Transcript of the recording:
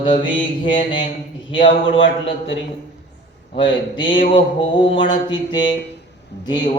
पदवी घेणे हे अवघड वाटलं तरी होय, देव होऊ म्हणती ते देव.